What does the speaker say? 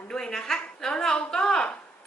ด้วยนะคะ แล้วเราก็